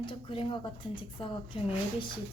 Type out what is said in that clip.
왼쪽 그림과 같은 직사각형 ABCD.